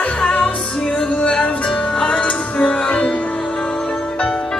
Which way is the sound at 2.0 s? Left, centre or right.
Left.